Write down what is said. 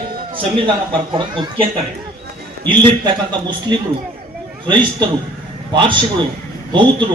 ಸಂವಿಧಾನ ಬರ್ಕೊಡಕ್ಕೆ ಒಪ್ಕೊಂತಾರೆ. ಇಲ್ಲಿರ್ತಕ್ಕಂಥ ಮುಸ್ಲಿಮರು, ಕ್ರೈಸ್ತರು, ಪಾರ್ಸಿಗಳು, ಬೌದ್ಧರು.